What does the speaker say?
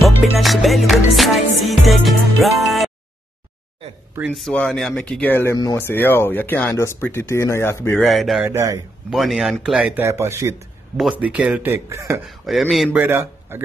Up in a she belly with the sign Z-Tech. Right. Prince Swanee, I make you girl them know say, yo, you can't just pretty, you know, you have to be ride or die. Bonnie and Clyde type of shit. Bust the Celtic. What you mean, brother?